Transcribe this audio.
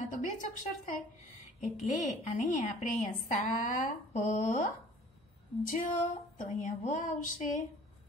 તો બે જ અક્ષર થાય, એટલે આને આપણે અહીંયા સા વ જ, તો અહીંયા વ આવશે.